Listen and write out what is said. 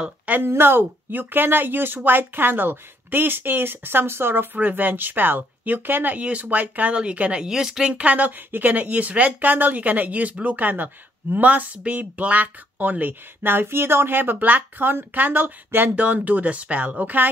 And no, you cannot use white candle. This is some sort of revenge spell. You cannot use white candle, you cannot use green candle, you cannot use red candle, you cannot use blue candle. Must be black only. Now, if you don't have a black candle, then don't do the spell, okay?